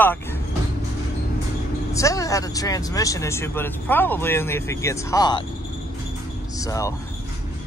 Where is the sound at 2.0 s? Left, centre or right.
Centre.